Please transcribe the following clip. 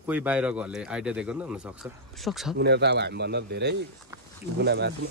कोही बाहिरकोहरूले आइडिया दिएको नि त हुनसक्छ। सक्छ। उनीहरू त अब हामीभन्दा धेरै गुणा माथि।